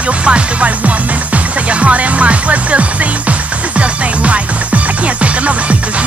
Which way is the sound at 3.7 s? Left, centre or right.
Right.